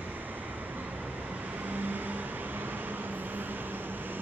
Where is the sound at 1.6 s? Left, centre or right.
Right.